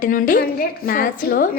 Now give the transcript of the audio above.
నుండి మ్యాథ్స్లో.